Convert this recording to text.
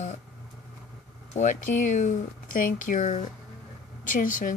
What do you think your chance of